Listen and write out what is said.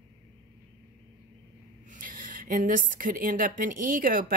And this could end up in ego